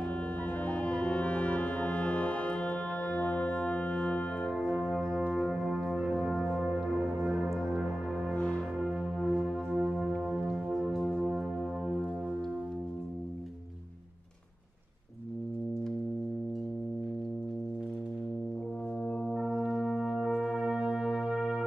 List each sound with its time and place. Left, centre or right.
0.7 s music: left
5.8 s music: centre
8.4 s music: left
9.2 s music: centre
19.3 s brass instrument: centre
20.0 s brass instrument: centre
21.4 s music: centre